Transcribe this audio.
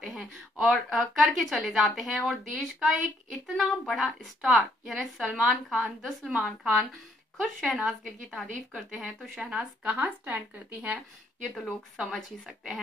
हैं और करके चले जाते हैं। और देश का एक इतना बड़ा स्टार यानी Salman Khan, the Salman Khan खुद शहनाज गिल की तारीफ करते हैं, तो शहनाज कहाँ स्टैंड करती हैं ये तो लोग समझ ही सकते हैं।